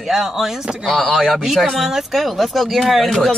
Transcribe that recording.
On Instagram. Oh, y'all be texting? Come on, let's go. Let's go get her and we go.